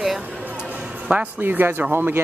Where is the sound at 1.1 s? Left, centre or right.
Right.